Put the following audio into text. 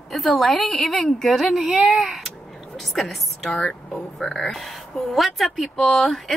Is the lighting even good in here? I'm just gonna start over. What's up, people?